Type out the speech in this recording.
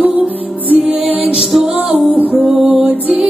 День, что уходит.